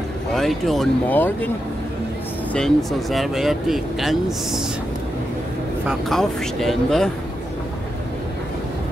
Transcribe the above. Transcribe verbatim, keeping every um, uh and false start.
Heute und morgen sind so Serviette ganz Verkaufsstände.